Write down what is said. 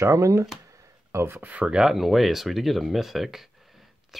Shaman of Forgotten Way. So we did get a mythic.